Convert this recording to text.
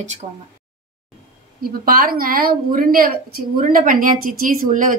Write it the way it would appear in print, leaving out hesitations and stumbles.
வச்சுக்கோங்க. இப்போ பாருங்க, உருண்டை பண்ணியாச்சு. சீஸ் உள்ளே.